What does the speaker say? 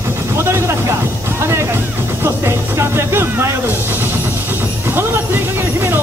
踊り子たちが華やかに、そして力強く舞い踊る。この祭りにかける姫の。